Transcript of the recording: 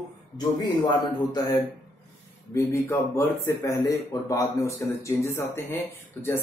जो भी इन्वायरमेंट होता है बेबी का बर्थ से पहले और बाद में उसके अंदर चेंजेस आते हैं। तो जैसे।